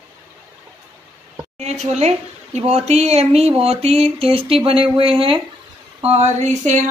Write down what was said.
ये छोले ये बहुत ही यम्मी, बहुत ही टेस्टी बने हुए हैं और इसे।